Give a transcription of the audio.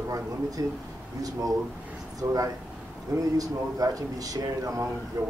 Run limited use mode so that limited use mode that can be shared among your.